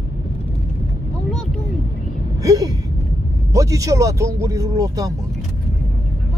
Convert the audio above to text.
Au luat ungurii. Bă, de ce au luat ungurii rulota, mă?